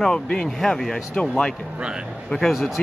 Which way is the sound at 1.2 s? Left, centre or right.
Left.